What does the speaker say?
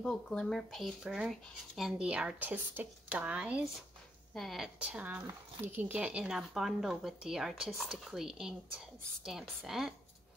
Glimmer paper and the Artistic dies that you can get in a bundle with the Artistically Inked stamp set.